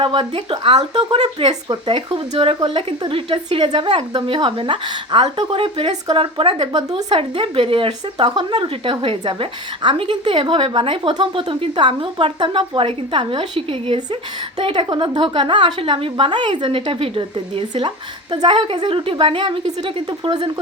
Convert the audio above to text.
বরাবর দিয়ে একটু আলতো করে প্রেস করতে হয়, খুব জোরে করলে কিন্তু রুটিটা ছিঁড়ে যাবে, একদমই হবে না। আলতো করে প্রেস করার পরে দেখবো দু সাইড দিয়ে বেরিয়ে আসছে, তখন না রুটিটা হয়ে যাবে। আমি কিন্তু এভাবে বানাই, প্রথম প্রথম কিন্তু আমিও পারতাম না, পরে কিন্তু আমিও শিখে গিয়েছি। তো এটা কোনো ধোকা না, আসলে আমি বানাই এই জন্য এটা ভিডিওতে দিয়েছিলাম। তো যাই হোক, এই যে রুটি বানিয়ে আমি কিছুটা কিন্তু ফ্রোজেন।